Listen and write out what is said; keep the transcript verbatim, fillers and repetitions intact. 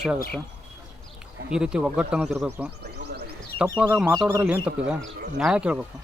ಆಗುತ್ತೆ. ಈ ರೀತಿ ಒಗ್ಗಟ್ಟು ಅನ್ನೋದು ಇರಬೇಕು. ತಪ್ಪಾದಾಗ ಮಾತಾಡೋದ್ರಲ್ಲಿ ಏನು ತಪ್ಪಿದೆ? ನ್ಯಾಯ ಕೇಳಬೇಕು.